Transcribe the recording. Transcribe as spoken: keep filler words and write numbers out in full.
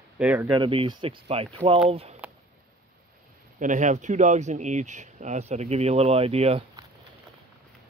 They are gonna be six by twelve. Gonna have two dogs in each, uh, so to give you a little idea.